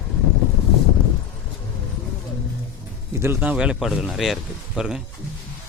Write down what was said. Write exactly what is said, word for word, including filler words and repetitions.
இதில் தான் வேலைப்பாடுகள் நிறையா இருக்குது பாருங்கள்.